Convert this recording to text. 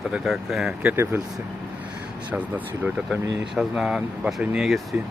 এটা কেটে ফেলছে। সাজনা ছিল, এটাতে আমি সাজনা বাসায় নিয়ে গেছি।